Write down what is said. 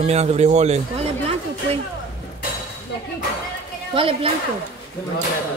Mira los frijoles. ¿Cuál es blanco, pues? ¿Cuál es blanco?